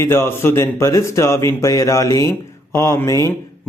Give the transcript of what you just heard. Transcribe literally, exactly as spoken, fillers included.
பிதா, சுதன், பரிசுத்த ஆவியின் பெயராலே ஆமேன்.